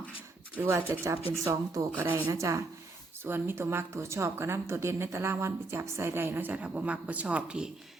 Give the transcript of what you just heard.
หรือว่าจะจับเป็นสองตัวก็ได้นะจ๊ะ ส่วนมีตัวมักตัวชอบก็นำตัวเด่นในตารางวันไปจับใส่ได้นะจ๊ะถ้าบ่มักบ่ชอบที่